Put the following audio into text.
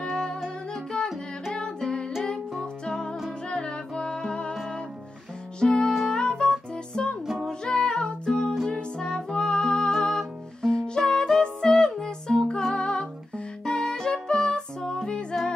Je ne connais rien d'elle et pourtant je la vois. J'ai inventé son nom, j'ai entendu sa voix. J'ai dessiné son corps et j'ai peint son visage.